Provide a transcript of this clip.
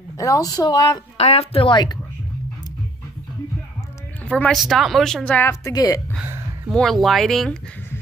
And also, I have to, like, for my stop motions, I have to get more lighting.